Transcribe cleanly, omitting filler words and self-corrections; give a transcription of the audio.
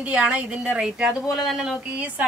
ആണ് ഇതിന്റെ റേറ്റ്. അതുപോലെ തന്നെ നോക്കി ഈ